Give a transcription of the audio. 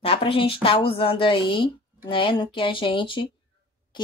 Tá? Pra gente tá usando aí, né, no que a gente